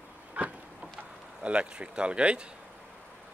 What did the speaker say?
Electric tailgate.